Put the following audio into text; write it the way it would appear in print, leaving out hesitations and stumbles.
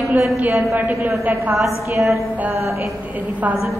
Particular care, particular होता है खास, केयर हिफाजत।